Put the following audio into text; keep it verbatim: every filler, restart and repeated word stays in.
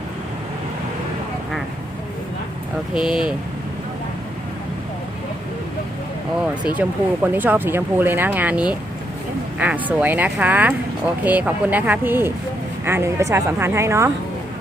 อ่ะ โอเค โอ้สีชมพูคนที่ชอบสีชมพูเลยนะงานนี้ อ่ะสวยนะคะ โอเค ขอบคุณนะคะพี่ อ่ะหนึ่งประชาสัมพันธ์ให้เนาะ